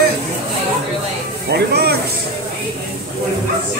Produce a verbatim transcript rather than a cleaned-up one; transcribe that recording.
Twenty bucks.